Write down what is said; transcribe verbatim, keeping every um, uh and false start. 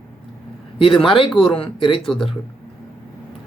இது மறை கூறும் இறை தூதர்கள்.